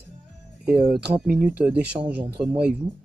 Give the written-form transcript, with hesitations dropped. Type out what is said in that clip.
Et 30 minutes d'échange entre moi et vous.